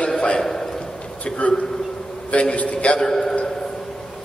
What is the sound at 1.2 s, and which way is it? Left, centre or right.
A man's voice, left.